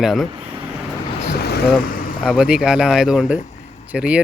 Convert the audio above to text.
ആണ്. അവധി കാലം ആയതുകൊണ്ട് ചെറിയ.